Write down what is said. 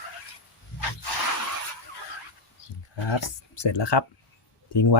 ครับ เสร็จแล้วครับ ทิ้งไว้